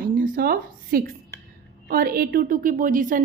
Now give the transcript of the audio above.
Minus of 6। और A22 की position.